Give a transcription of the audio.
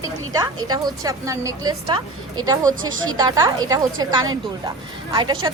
টিকলিটা, এটা হচ্ছে আপনার নেকলেসটা, এটা হচ্ছে সীতাটা, এটা হচ্ছে কানের দুলটা। আর এটার সাথে।